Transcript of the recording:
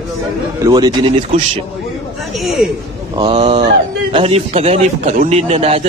Lwalidin-nni d kulci. Ih. Ahni yefqed, ahni yefqed. Wenni nnan ɛad